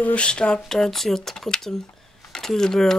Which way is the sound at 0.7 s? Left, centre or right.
Centre.